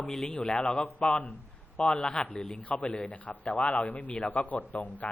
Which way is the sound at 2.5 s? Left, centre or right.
Left.